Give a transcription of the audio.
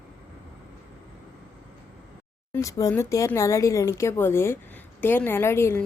Friends, இப்போ வந்து தேர் நிலடியில் நிற்க போகுது. தேர் நிலடியில்.